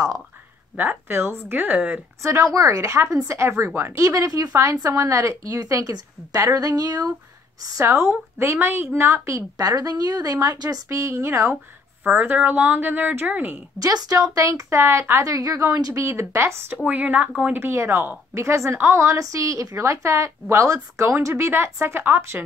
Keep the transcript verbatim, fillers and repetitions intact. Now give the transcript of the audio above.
That feels good. So don't worry, it happens to everyone. Even if you find someone that it, you think is better than you, so they might not be better than you. They might just be, you know, further along in their journey. Just don't think that either you're going to be the best or you're not going to be at all. Because in all honesty, if you're like that, well, it's going to be that second option.